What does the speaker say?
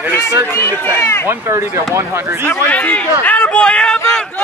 It is 13-10, 130 to 100. Attaboy, Evan!